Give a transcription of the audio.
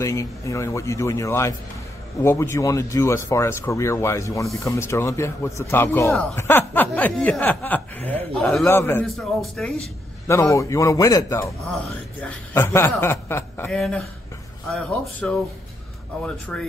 You know, in what you do in your life. What would you want to do as far as career-wise? You want to become Mr. Olympia? What's the top goal? Yeah. I love it. Mr. All Stage. No, you want to win it, though. Yeah. And I hope so. I want to trade.